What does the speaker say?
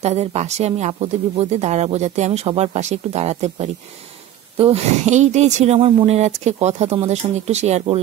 তাদের পাশে আমি আপদে বিপদে দাঁড়াবো, যাতে আমি সবার পাশে একটু দাঁড়াতে পারি। তো এইটাই ছিল আমার মনের আজকে কথা, তোমাদের সঙ্গে একটু শেয়ার করলাম।